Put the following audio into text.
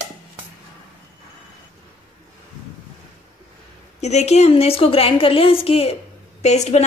ये देखिए हमने इसको ग्राइंड कर लिया, इसकी पेस्ट बना।